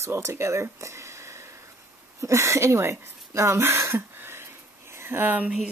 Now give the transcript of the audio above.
Well together. Anyway, he